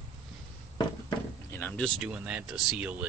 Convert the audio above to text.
And I'm just doing that to seal